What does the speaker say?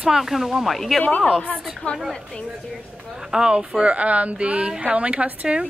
That's why I don't come to Walmart. You get lost. Maybe they'll have the condiment things here. Oh, for the Halloween costume?